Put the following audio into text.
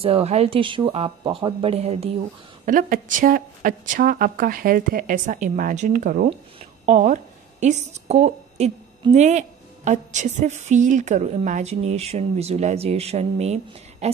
health issue, आप बहुत बड़े हेल्दी हो, मतलब अच्छा अच्छा आपका हेल्थ है, ऐसा इमेजिन करो और इसको इतने अच्छे से फील करो इमेजिनेशन विजुअलाइजेशन में।